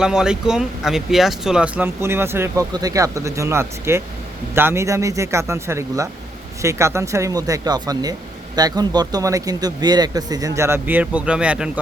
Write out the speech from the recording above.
আসসালামু আলাইকুম, আমি পিয়াস চলে আসলাম পূর্ণিমা শাড়ির পক্ষ থেকে আপনাদের জন্য আজকে দামি দামি যে কাতান শাড়িগুলা, সেই কাতান শাড়ির মধ্যে একটা অফার নিয়ে। তো এখন বর্তমানে কিন্তু বিয়ের একটা সিজন, যারা বিয়ের প্রোগ্রামে অ্যাটেন্ড।